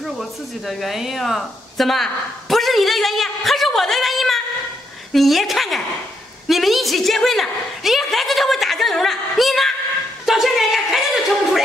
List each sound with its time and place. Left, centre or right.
0.0 s a woman's voice: centre